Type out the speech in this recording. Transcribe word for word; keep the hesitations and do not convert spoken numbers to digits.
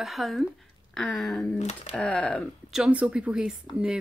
Home, and um, John saw people he knew.